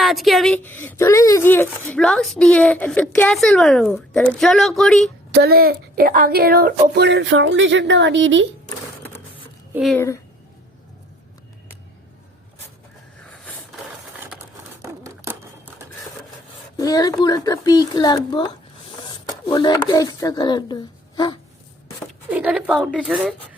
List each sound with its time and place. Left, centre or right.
0.0 s speech: centre
5.3 s speech: right
9.7 s speech: centre
13.3 s a sound: centre
14.3 s a sound: centre
16.7 s speech: centre
22.3 s speech: centre